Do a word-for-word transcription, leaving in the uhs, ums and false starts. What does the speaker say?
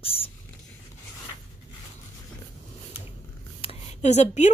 It was a beautiful